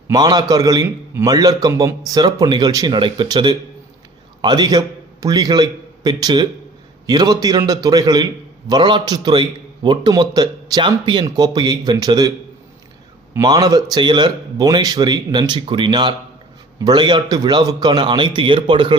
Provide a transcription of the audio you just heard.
மாணாக்கர்களின் மல்லர்கம்பம் சிறப்பு நிகழ்ச்சி நடைபெற்றது. அதிக புள்ளிகளை பெற்று 22 துறைகளில் வரலாற்றுத்துறை ஒட்டுமொத்த சாம்பியன் கோப்பையை வென்றது. மாணவ செயலர் புவனேஸ்வரி நன்றி கூறினார். விளையாட்டு விழாவுக்கான அனைத்து ஏற்பாடுகள்.